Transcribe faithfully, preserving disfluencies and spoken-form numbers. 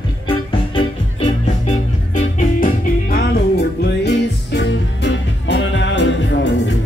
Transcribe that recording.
I know a place on an island far away.